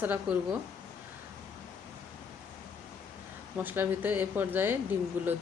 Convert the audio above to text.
করব মশলার ভিতরে। এ পর্যায়ে ডিমগুলো।